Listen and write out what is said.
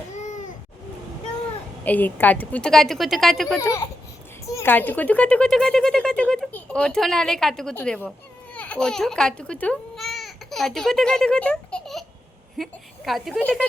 এই যে কাতুকুতু কাতুকুতু কাতুকুতু কাতুকুতু কাতুকুতু কাতুকুতু কাতুকুতু, ওঠো, নাহলে কাতুকুতু দেবো। ওঠো, কাতুকুতু কাতুকুতু কাতুকুতু কাতুকুতু।